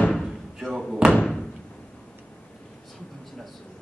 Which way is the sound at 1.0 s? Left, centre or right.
Right.